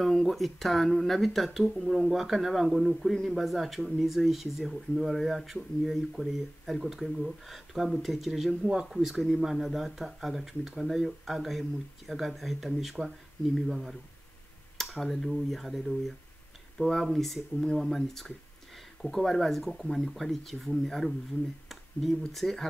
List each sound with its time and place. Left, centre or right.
0.0 s speech: centre
22.3 s speech: centre